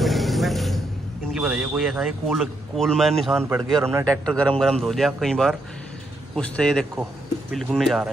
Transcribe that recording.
इसमें इनकी बताइए कोई ऐसा ही कूल में निशान पड़ गया और हमने ट्रैक्टर गरम गरम धो लिया कई बार, उससे ये देखो बिल्कुल नहीं जा रहा।